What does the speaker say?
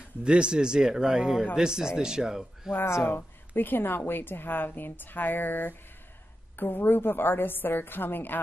This is it right here. This is the show. Wow. So, we cannot wait to have the entire group of artists that are coming out.